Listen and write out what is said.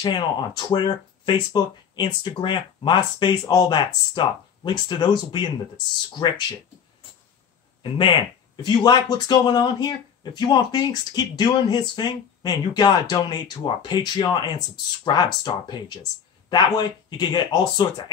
Channel on Twitter, Facebook, Instagram, MySpace, all that stuff. Links to those will be in the description. And man, if you like what's going on here, if you want Phoenix to keep doing his thing, man, you gotta donate to our Patreon and Subscribestar pages. That way, you can get all sorts of